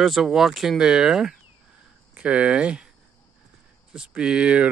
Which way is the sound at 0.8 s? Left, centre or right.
Centre.